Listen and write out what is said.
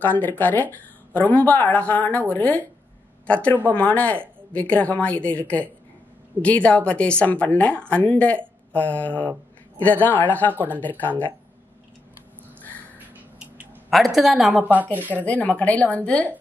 உட்கார்ந்துருக்காரு. ரொம்ப அழகான ஒரு தத்ரூபமான விக்கிரகமாக இது இருக்குது. கீதாபதேசம் பண்ண அந்த இதை தான் அழகாக கொண்டு வந்திருக்காங்க. அடுத்ததாக நாம் பார்க்க இருக்கிறது, நம்ம கடையில் வந்து